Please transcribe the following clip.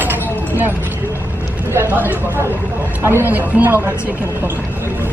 그냥 아무리 국물하고 같이 이렇게 먹던가.